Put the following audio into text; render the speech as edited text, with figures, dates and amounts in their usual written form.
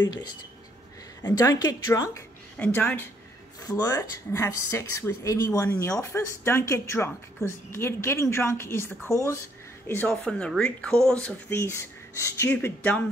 List. And don't get drunk and don't flirt and have sex with anyone in the office. Don't get drunk, because getting drunk is the cause, is often the root cause of these stupid, dumb